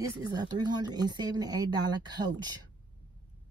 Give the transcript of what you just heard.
This is a $378 Coach.